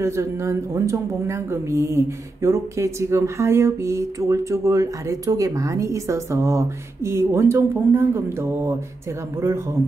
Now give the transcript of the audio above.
줬는 원종 복랑금이 요렇게 지금 하엽이 쭈글쭈글 아래쪽에 많이 있어서 이 원종 복랑금도 제가 물을